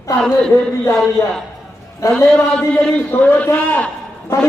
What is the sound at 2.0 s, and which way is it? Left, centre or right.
Speech, left.